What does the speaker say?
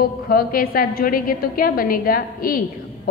ख के साथ जोड़ेंगे तो क्या बनेगा? ई।